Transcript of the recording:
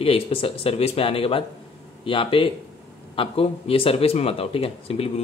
ठीक है। इस पर सरफेस पे आने के बाद यहाँ पे आपको ये सरफेस में मत आओ, ठीक है, सिंपली।